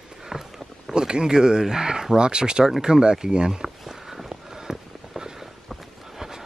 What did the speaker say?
Looking good. Rocks are starting to come back again.